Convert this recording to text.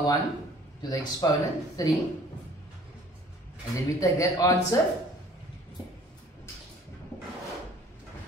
1 to the exponent 3, and then we take that answer.